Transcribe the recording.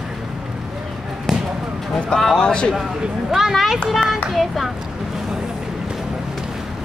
あー、惜しい。うわ、ナイスラン、キエさん。